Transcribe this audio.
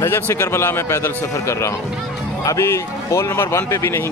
Najaf से Karbala में पैदल सफ़र कर रहा हूँ। अभी पोल नंबर 1 पे भी नहीं।